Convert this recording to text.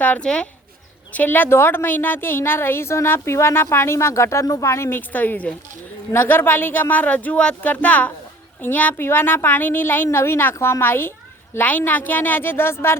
વિસ્તાર છે. છેલ્લા 1.5 મહિનાથી અહીંના રહીશોના પીવાના પાણીમાં ગટરનું પાણી મિક્સ થયું છે. નગરપાલિકામાં રજૂઆત કરતાં અહીંયા પીવાના પાણીની લાઈન નવી નાખવામાં આવી. લાઈન નાખ્યાને આજે 10-12.